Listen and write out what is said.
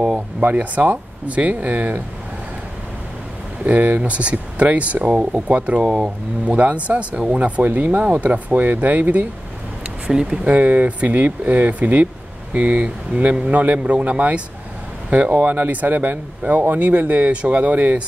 Variação, sim? No sé si tres o cuatro mudanças. Una fue Lima, otra fue David. Felipe. Felipe, e não lembro uma mais. O analisaré bem. O nível de jogadores.